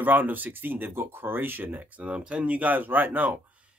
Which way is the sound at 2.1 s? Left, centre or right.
Right.